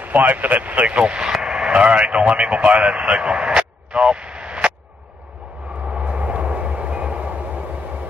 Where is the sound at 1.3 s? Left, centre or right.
Centre.